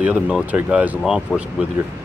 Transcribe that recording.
The other military guys and law enforcement with your